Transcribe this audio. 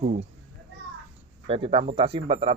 Petita mutasi 400.